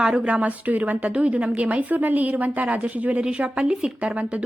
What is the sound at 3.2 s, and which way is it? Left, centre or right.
Speech, right.